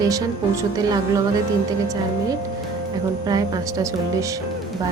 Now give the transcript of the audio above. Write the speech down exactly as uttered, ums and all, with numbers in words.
Station পৌঁছতে লাগলো আমাদের তিন থেকে চার মিনিট। এখন প্রায় পাঁচটা চল্লিশ।